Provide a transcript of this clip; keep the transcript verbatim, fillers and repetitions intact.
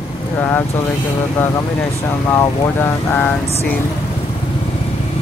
You have to lick it with the combination of wooden and steel.